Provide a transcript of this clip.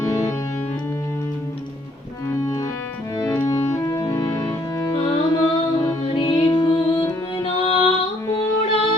আমারে ধূপ না পোড়া।